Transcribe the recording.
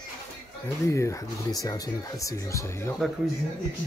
هذه واحد البليصه عاوتاني بحال ال séjour حتى هي. La cuisine.